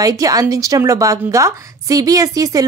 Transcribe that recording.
వైద్య అందించడంలో భాగంగా సిబిఎస్ఈ.